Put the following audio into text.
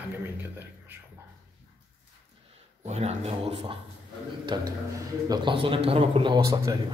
جميل كذلك ما شاء الله. وهنا عندنا غرفة التالتة. لو تلاحظوا هنا الكهرباء كلها واصلة تقريبا.